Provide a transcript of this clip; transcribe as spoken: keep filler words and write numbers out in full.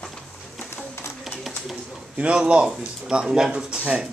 You know log is that log of ten.